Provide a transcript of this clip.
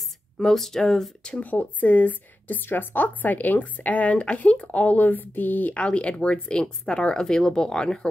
Most of Tim Holtz's Distress Oxide inks, and I think all of the Ali Edwards inks that are available on her